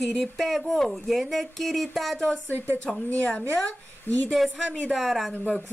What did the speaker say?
길이 빼고 얘네끼리 따졌을 때 정리하면 2대 3이다 라는 걸.